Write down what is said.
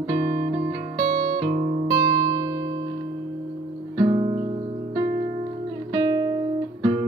(no speech)